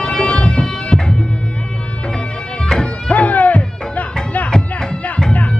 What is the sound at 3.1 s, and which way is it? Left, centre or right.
Music, left.